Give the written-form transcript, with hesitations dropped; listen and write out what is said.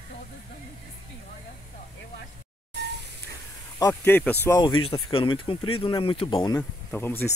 Todos dão muito espinho, olha só. Eu acho. Ok, pessoal, o vídeo está ficando muito comprido, não é muito bom, né? Então vamos